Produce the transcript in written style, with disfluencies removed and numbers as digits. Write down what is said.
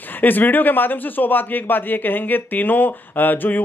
इस वीडियो के माध्यम से सौ बात की एक बात ये कहेंगे, तीनों जो युवा।